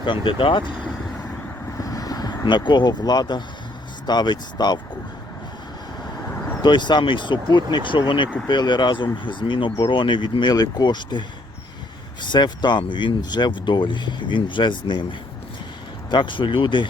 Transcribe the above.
Кандидат, на кого влада ставить ставку. Той самий супутник, що вони купили разом з Міноборони, відмили кошти. Все там, він вже в долі, він вже з ними. Так що люди.